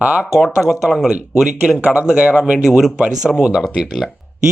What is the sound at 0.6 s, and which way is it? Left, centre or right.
Speech, centre.